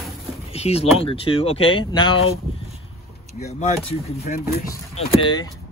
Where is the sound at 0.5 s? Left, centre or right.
Centre.